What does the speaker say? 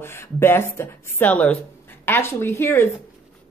best sellers. Actually, here is